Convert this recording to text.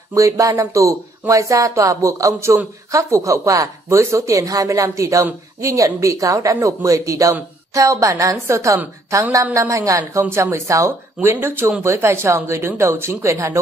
13 năm tù. Ngoài ra, tòa buộc ông Trung khắc phục hậu quả với số tiền 25 tỷ đồng, ghi nhận bị cáo đã nộp 10 tỷ đồng. Theo bản án sơ thẩm, tháng 5 năm 2016, Nguyễn Đức Chung với vai trò người đứng đầu chính quyền Hà Nội.